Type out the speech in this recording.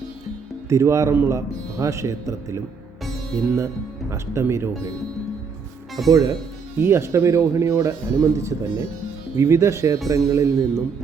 തിരുവാറന്മുള മഹാക്ഷേത്രത്തിലും ഇന്ന് അഷ്ടമിരോഹിണി. അപ്പോൾ ഈ അഷ്ടമിരോഹിണിയോട് അനുബന്ധിച്ച് തന്നെ വിവിധ ക്ഷേത്രങ്ങളിൽ നിന്നും